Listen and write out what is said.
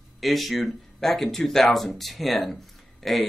issued back in 2010 a